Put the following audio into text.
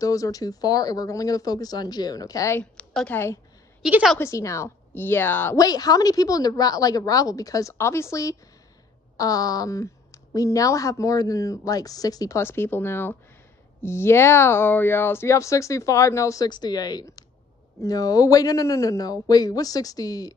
Those are too far, and we're only going to focus on June, okay? Okay. You can tell Chrissy now. Yeah. Wait, how many people in the, like, a raffle? Because obviously, we now have more than, like, 60 plus people now. Yeah, oh yes. We have 65, now 68. No, wait, no. Wait, what's 60?